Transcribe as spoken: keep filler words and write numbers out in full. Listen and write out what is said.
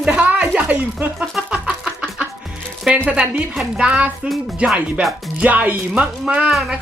ด้าใหญ่มาก เป็น standee แพนด้าซึ่งใหญ่แบบใหญ่มากๆนะ